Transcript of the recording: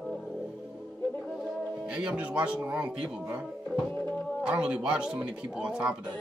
Maybe I'm just watching the wrong people, bro. I don't really watch too many people on top of that.